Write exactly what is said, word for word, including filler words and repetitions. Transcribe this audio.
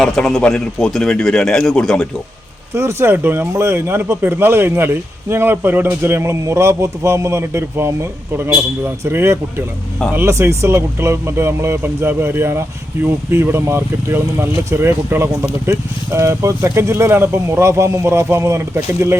നടത്തണം എന്ന് പറഞ്ഞിട്ട് ഒരു പോത്തിന് വേണ്ടി വരികയാണെങ്കിൽ അതിന് കൊടുക്കാൻ പറ്റുമോ? തീർച്ചയായിട്ടും. നമ്മൾ ഞാനിപ്പോൾ പെരുന്നാൾ കഴിഞ്ഞാൽ ഞങ്ങളെ പരിപാടി എന്ന് വെച്ചാൽ നമ്മൾ മുറ പോത്ത് ഫാം എന്ന് പറഞ്ഞിട്ടൊരു ഫാം തുടങ്ങാനുള്ള സംവിധാനം. ചെറിയ കുട്ടികൾ, നല്ല സൈസുള്ള കുട്ടികളെ, മറ്റേ നമ്മൾ പഞ്ചാബ്, ഹരിയാന, യു പി ഇവിടെ മാർക്കറ്റുകളിൽ നിന്ന് നല്ല ചെറിയ കുട്ടികളെ കൊണ്ടുവന്നിട്ട്, ഇപ്പോൾ തെക്കൻ ജില്ലയിലാണ് ഇപ്പോൾ മുറ ഫാം മുറ ഫാം എന്ന് പറഞ്ഞിട്ട് തെക്കൻ ജില്ല.